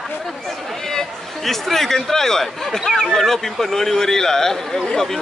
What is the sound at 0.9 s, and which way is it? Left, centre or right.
Speech, centre.